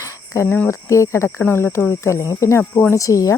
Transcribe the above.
കാരണം വൃത്തിയായി കിടക്കണമല്ലോ തൊഴുത്ത്, അല്ലെങ്കിൽ പിന്നെ അപ്പുവാണ് ചെയ്യുക.